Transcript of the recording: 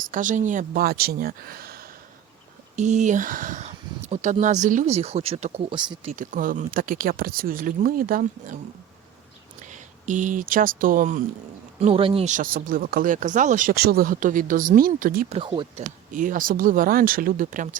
Искаження бачення. І от одна з ілюзій хочу таку освітити, так як я працюю з людьми, да, і часто, ну, раніше особливо, коли я казала, що якщо ви готові до змін, тоді приходьте. І особливо раніше люди прям це.